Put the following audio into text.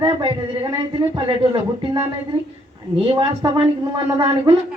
బయట తిరగనైతిని, పల్లెటూరులో పుట్టిందానైతిని, నీ వాస్తవానికి నువ్వు అన్నదానికి కూడా.